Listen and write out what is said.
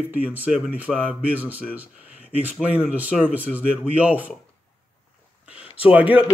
50 and 75 businesses, explaining the services that we offer. So I get up.